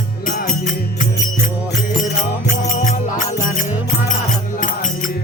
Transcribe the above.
લાજી તો હે રામો લાલ રે મારા.